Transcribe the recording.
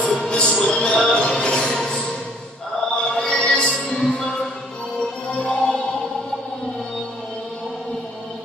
والعريس عريس.